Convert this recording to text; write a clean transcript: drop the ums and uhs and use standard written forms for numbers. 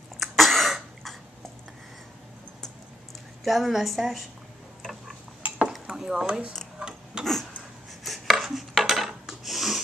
Do I have a mustache? Don't you always?